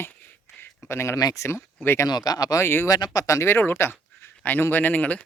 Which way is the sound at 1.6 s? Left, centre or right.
Left.